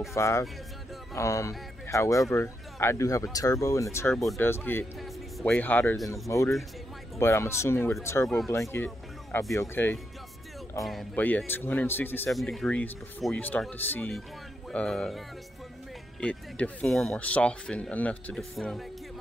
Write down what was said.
5. However, I do have a turbo, and the turbo does get way hotter than the motor, but I'm assuming with a turbo blanket, I'll be okay. But yeah, 267 degrees before you start to see it deform or soften enough to deform.